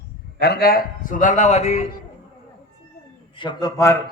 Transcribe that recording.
कारण का सुधारणावादी शब्द फार.